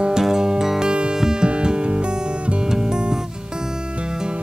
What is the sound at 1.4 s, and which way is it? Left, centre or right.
Music, right.